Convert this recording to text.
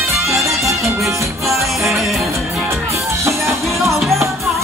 จะได้จัดต้องไปชิดใจ เสียพี่เอาเด้อ